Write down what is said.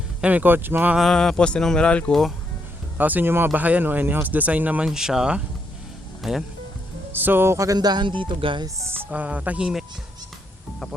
Ayan, may coach, mga poste ng Meralco. Tapos yun yung mga bahay, ano, any house design naman siya. Ayan. So, kagandahan dito guys, tahimik. Tapos,